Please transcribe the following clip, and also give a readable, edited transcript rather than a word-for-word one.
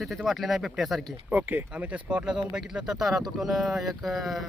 तिथे वाटले नाही बिबट्यासारखी. आम्ही त्या स्पॉटला जाऊन बघितलं तर तारा तुटून एक.